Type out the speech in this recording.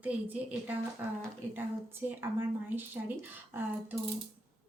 এই যে এটা হচ্ছে আমার মায়ের শাড়ি। তো।